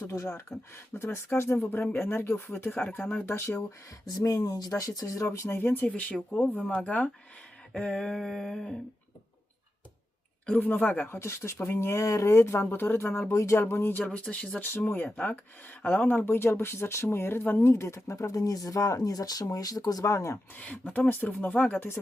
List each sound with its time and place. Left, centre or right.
0.0 s speech: left
0.9 s speech: left
4.2 s speech: left
5.5 s speech: left
5.9 s speech: centre
7.7 s a sound: centre
10.4 s speech: left
12.7 s speech: left
13.2 s speech: left
14.2 s a sound: centre
14.8 s speech: left
17.6 s speech: left
20.6 s speech: left